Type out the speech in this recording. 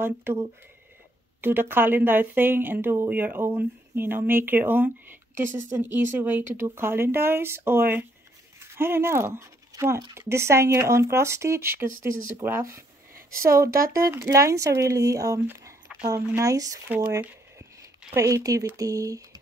Want to do the calendar thing and do your own, you know, make your own. This is an easy way to do calendars, or I don't know, what, design your own cross stitch, because this is a graph. So dotted lines are really nice for creativity.